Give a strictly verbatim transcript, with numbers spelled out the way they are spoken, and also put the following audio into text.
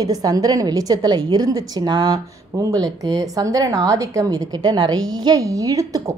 இது சந்திரன் வெளிச்சத்தில் இருந்துச்சுன்னா உங்களுக்கு சந்திரன் ஆதிக்கம் இதுக்கிட்ட நிறைய இழுத்துக்கும்.